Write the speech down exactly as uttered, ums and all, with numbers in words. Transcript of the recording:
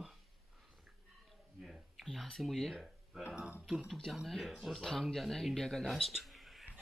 यहाँ से मुझे तुर्तुक जाना है और थांग जाना है, इंडिया का लास्ट।